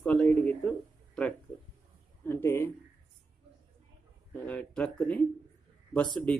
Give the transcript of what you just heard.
Collide with truck అంటే ట్రక్ని bus ఢీ.